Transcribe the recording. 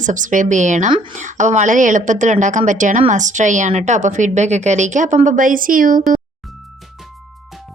Subscribe ചെയ്യണം. അപ്പോൾ വളരെ എളുപ്പത്തിൽ ഉണ്ടാക്കാൻ പറ്റിയാണ്, മസ്റ്റ് ട്രൈ ആണ് കേട്ടോ. അപ്പോൾ ഫീഡ്ബാക്ക് ഒക്കെ അറിയിക്കുക. അപ്പം by, C U.